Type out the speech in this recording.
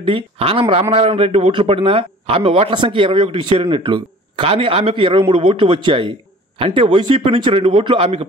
ఆనం రామనారాయణ రెడ్డి ఓట్లు పడినా ఆమె ఓట్ల సంఖ్య 21కి చేరినట్లు. కానీ ఆమెకు 23 ఓట్లు వచ్చాయి. అంటే వైసీపీ నుంచి 2 ఓట్లు ఆమెకు.